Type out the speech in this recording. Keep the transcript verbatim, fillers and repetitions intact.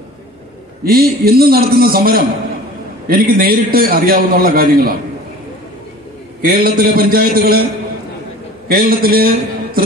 ഈ ഇന്ന് നടത്തുന്ന സമരം എനിക്ക് നേരിട്ട് അറിയാവുന്ന കാര്യങ്ങളാണ്. കേരളത്തിലെ പഞ്ചായത്തുകള്, കേരളത്തിലെ.